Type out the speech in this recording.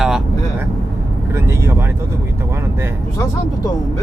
네. 그런 얘기가 많이 떠들고 있다고 하는데 부산 사람들도.